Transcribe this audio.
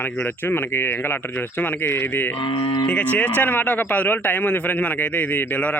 మనకి చూడొచ్చు, మనకి ఎంగలాటర్ చూడొచ్చు. మనకి ఇది ఇంకా చేస్తే అనమాట ఒక 10 రోజులు టైం ఉంది ఫ్రెండ్స్ మనకైతే ఇది డెలివరీ.